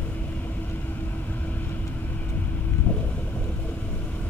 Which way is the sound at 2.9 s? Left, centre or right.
Left.